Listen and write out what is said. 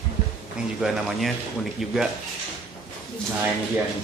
Ini juga namanya unik juga. Nah, ini dia nih.